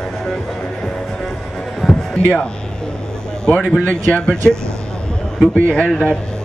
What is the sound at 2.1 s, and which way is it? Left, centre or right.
Speech, left.